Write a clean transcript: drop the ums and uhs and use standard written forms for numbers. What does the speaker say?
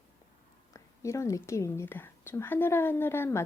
이런 느낌입니다. 좀 하늘하늘한 맛.